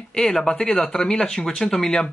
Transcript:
E la batteria da 3500 mAh.